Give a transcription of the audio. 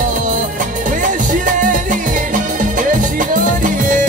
ويا جيلاني يا جيلاني.